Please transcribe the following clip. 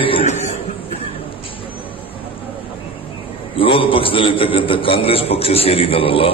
ವಿರೋಧ ಪಕ್ಷದಲ್ಲಿರ್ತಕ್ಕಂಥ ಕಾಂಗ್ರೆಸ್ ಪಕ್ಷ ಸೇರಿದಾರಲ್ಲ.